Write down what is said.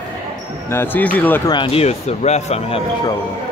Now it's easy to look around you. It's the ref I'm having trouble with.